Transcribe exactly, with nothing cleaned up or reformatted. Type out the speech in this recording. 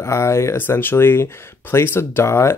I essentially place a dot.